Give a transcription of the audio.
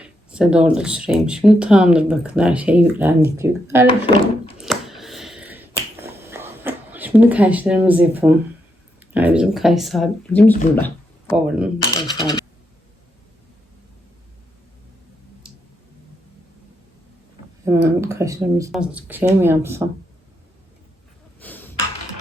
Size de orada süreyim. Şimdi tamamdır, bakın her şey yüklendi. Yüklendi şu an. Şimdi kaşlarımızı yapalım. Yani bizim kaş sabitleyicimiz burada. Over'ın kaş sabitleyicisi. Hemen kaşlarımızı azıcık şey mi yapsam?